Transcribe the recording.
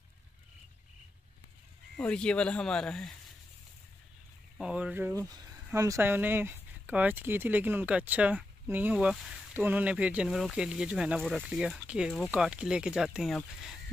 और ये वाला हमारा है। और हमसायों ने काश्त की थी लेकिन उनका अच्छा नहीं हुआ, तो उन्होंने फिर जानवरों के लिए जो है ना वो रख लिया कि वो काट के लेके जाते हैं अब।